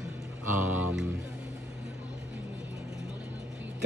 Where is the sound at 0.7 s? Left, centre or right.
Centre.